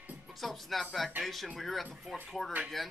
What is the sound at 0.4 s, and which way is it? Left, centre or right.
Speech, centre.